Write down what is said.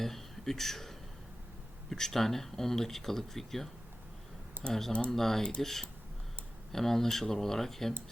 3 tane 10 dakikalık video her zaman daha iyidir. Hem anlaşılır olarak hem